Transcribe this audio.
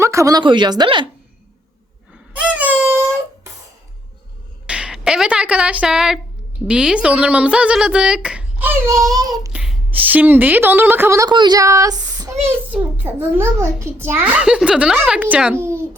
Kabına koyacağız, değil mi? Evet. Evet arkadaşlar. Biz dondurmamızı hazırladık. Evet. Şimdi dondurma kabına koyacağız. Evet, şimdi tadına bakacağım. Tadına mı bakacaksın?